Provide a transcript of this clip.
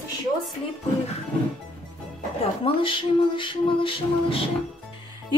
Еще слепых. Так, малыши, малыши, малыши, малыши. И